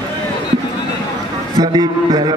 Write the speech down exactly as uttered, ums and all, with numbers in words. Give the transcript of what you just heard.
संदीप पहला।